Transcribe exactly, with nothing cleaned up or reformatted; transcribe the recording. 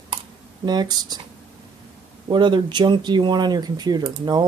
Next. What other junk do you want on your computer? No.